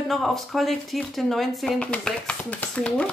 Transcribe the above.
Noch aufs Kollektiv den 19.06. zu.